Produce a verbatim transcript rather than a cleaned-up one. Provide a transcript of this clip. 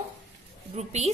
Rupees.